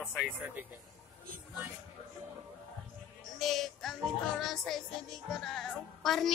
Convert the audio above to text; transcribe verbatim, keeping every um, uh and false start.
सही से दिखेगा। देख, अभी थोड़ा सही से दिख रहा है ऊपर।